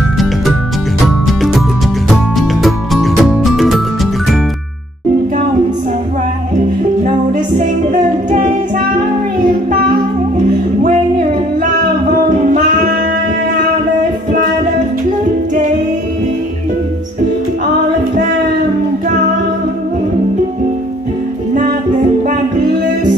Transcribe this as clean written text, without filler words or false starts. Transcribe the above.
Going so right, noticing the days hurrying by. When you're in love, oh my, how they fly, those blue days, all of them gone. Nothing but blue.